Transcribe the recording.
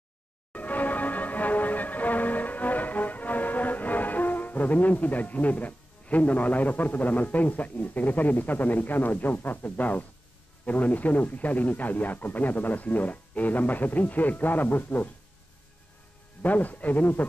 Provenienti da Ginevra, scendono all'aeroporto della Malpensa il segretario di Stato americano John Foster Dulles per una missione ufficiale in Italia accompagnato dalla signora e l'ambasciatrice Clara Buslos. Dulles è venuto